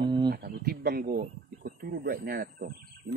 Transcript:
Asa hutimbang do, ingkon turun do aek nian antong.